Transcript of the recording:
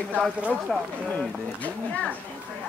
Uit de rook staan. Nee, nee, hier niet.